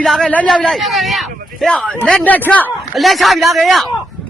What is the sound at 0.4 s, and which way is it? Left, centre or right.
A man's voice, centre.